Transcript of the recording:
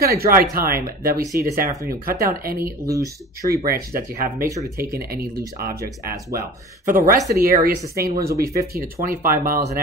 Kind of dry time that we see this afternoon. Cut down any loose tree branches that you have and make sure to take in any loose objects as well. For the rest of the area, sustained winds will be 15 to 25 miles an